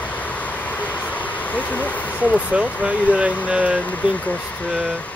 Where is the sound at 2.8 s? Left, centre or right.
Right.